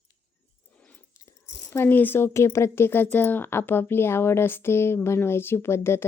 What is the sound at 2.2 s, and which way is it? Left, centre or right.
Speech, left.